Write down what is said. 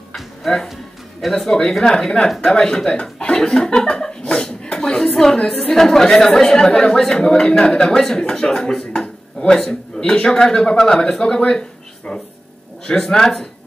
Так, это сколько? Игнат, Игнат, давай считай. 8. Очень сложно, сосредоточиться. Вот это 8, вот это 8, вот Игнат, это 8? Вот сейчас 8 будет. 8. Да. И еще каждую пополам. Это сколько будет? 16. 16.